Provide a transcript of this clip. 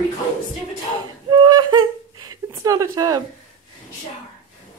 Reclaim the stupid tub. It's not a tub. Shower.